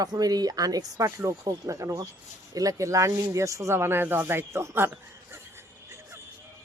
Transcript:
রকমেরই আনএক্সপার্ট লোক হোক না কেন, এলাকে লার্নিং দিয়ে সোজা বানায় দেওয়ার দায়িত্ব আমার।